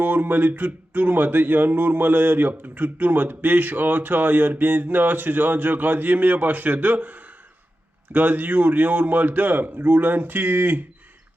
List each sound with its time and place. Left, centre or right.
0.0 s speech: right